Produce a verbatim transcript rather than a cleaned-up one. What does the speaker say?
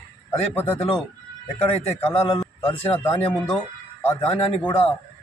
అదే పద్ధతిలో ఎక్కడైతే కళ్ళాలలో తడిసిన ధాన్యం ఉందో ఆ ధాన్యాన్ని కూడా.